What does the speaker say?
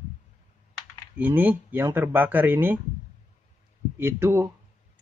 Ini yang terbakar ini itu.